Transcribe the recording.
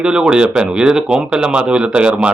వీడియోలో కూడా చెప్పాను, ఏదైతే కొంపెల్ల మాధవిలత గారు.